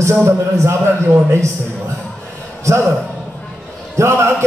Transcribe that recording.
Se ho tam nedali zábradlí, ale nejste, vole. Přátelé, děláme.